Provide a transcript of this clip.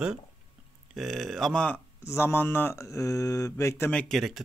Ama zamanla beklemek gerekti.